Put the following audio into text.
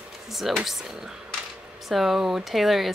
Zosyn. So Taylor is